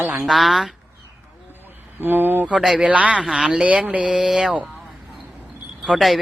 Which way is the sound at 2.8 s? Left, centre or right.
Centre.